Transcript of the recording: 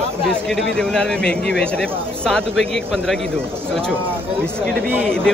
Biscuit भी देवनार में महंगी बेच रहे, 7 रुपए की एक, 15 की दो। सोचो बिस्किट भी।